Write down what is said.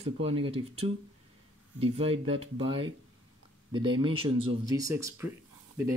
To the power negative 2, divide that by the dimensions of this